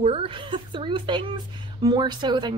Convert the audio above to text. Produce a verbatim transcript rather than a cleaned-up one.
Through things more so than